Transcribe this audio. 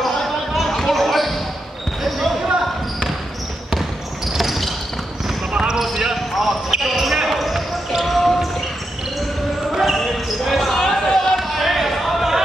18下個事啊！